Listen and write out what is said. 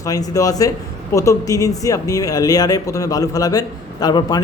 6 ইঞ্চি দেওয়া আছে। প্রথম 3 ইঞ্চি আপনি লেয়ারে প্রথমে বালু ফেলাবেন, তারপর পানি।